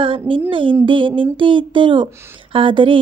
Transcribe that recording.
ನಿನ್ನ ಹಿಂದೆ ನಿಂತೇ ಇದ್ದರು. ಆದರೆ.